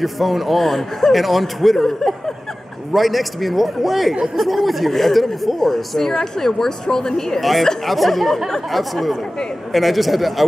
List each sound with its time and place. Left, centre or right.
0.0 s a woman's voice: centre
1.8 s a woman's voice: centre
2.9 s speech: centre
5.6 s a woman's voice: centre
7.3 s speech: centre